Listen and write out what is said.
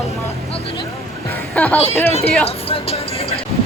Alırım. Alırım diyor.